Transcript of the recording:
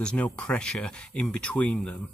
There's no pressure in between them.